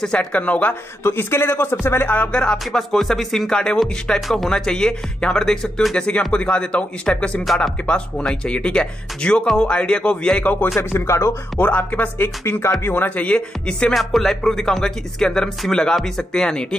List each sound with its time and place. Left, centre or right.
0.2 s speech: left
1.0 s speech: left
2.0 s speech: left
2.7 s speech: centre
3.8 s speech: centre
5.9 s speech: centre
7.4 s speech: centre
7.8 s speech: centre
10.4 s speech: left
10.8 s speech: left
11.6 s speech: left
12.2 s speech: left
13.2 s speech: centre
13.9 s speech: centre